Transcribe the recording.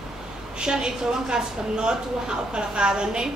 15-kaas xubnood waxaan u kala qaadanay.